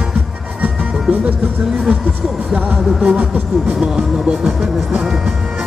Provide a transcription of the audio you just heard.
Porque onde descansa livres desconfiado, tô acostumado a botar pé na estrada.